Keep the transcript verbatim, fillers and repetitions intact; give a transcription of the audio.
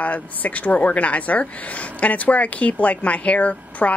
six drawer organizer, and it's where I keep like my hair products.